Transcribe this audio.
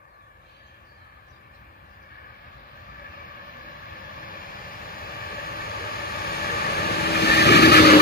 (no speech)